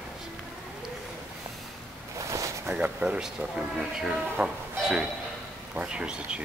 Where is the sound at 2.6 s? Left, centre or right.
Right.